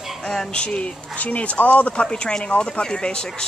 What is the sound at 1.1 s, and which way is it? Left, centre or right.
Speech, left.